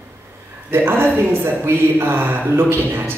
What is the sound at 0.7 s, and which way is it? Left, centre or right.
Speech, right.